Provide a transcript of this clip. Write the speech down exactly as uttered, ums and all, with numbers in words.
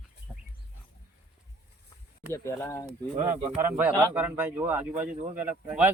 પેલા જોઈ લો. કરણભાઈ, કરણભાઈ, જુઓ આજુબાજુ જુઓ પેલા.